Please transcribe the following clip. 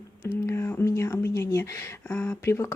У меня обоняние привыкает.